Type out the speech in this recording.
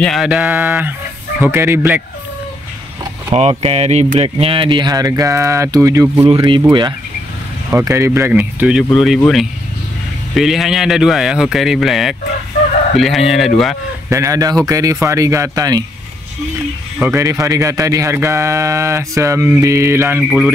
Ini ada Hokeri Black. Hokeri Blacknya di harga 70.000 ya. Hokeri Black nih 70.000 nih. Pilihannya ada dua ya, Hokeri Black. Pilihannya ada dua. Dan ada Hokeri Variegata nih. Hokeri Variegata di harga 90.000.